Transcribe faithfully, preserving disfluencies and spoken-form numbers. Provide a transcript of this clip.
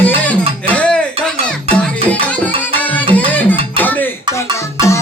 ஏய். அப்படி.